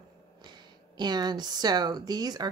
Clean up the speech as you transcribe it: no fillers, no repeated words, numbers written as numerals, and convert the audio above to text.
And so these are